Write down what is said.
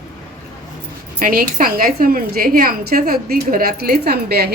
आणि एक सांगायचं म्हणजे हे आमच्याच अगदी घरातलेच आंबे आहेत.